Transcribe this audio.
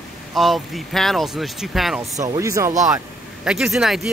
of the panels, and there's two panels, so we're using a lot. That gives you an idea.